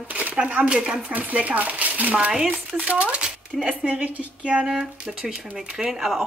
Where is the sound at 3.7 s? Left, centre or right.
Right.